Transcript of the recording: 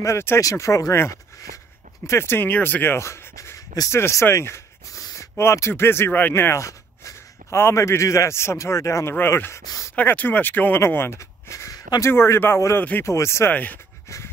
Meditation program 15 years ago. Instead of saying, well, I'm too busy right now, I'll maybe do that somewhere down the road. I got too much going on. I'm too worried about what other people would say.